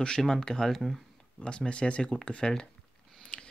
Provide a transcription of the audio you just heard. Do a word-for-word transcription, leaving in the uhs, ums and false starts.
So schimmernd gehalten, was mir sehr, sehr gut gefällt.